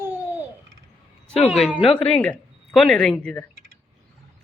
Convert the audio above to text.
શું કર્યું? નખ રીંગા? કોને રીંગ દીધા?